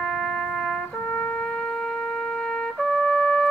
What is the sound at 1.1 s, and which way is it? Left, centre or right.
Trumpet, centre.